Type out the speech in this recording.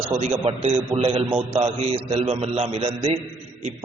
சோதிக்கப்பட்டு பிள்ளைகள் மௌத்தாகி செல்வம் எல்லாம் இழந்து.